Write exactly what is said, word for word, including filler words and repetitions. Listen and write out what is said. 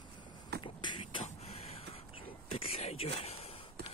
Oh putain, je me pète la gueule.